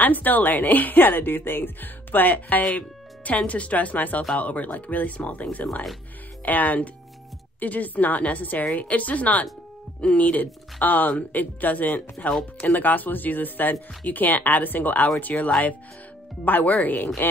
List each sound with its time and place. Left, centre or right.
0.0 s speech: left
2.3 s speech: left